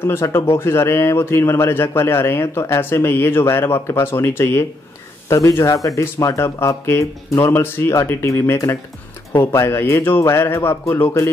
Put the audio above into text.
में set top boxes आ रहे हैं वो 3 in 1 वाले जैक वाले आ रहे हैं, तो ऐसे में ये जो वायर है वो आपके पास होनी चाहिए, तभी जो है आपका dish smart hub आपके normal CRT TV में कनेक्ट हो पाएगा। ये जो वायर है वो आपको लोकली